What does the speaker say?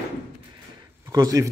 Because if